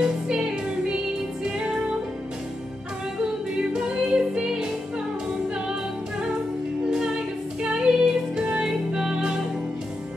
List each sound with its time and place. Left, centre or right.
0.0 s music: centre
3.5 s music: centre
6.9 s music: centre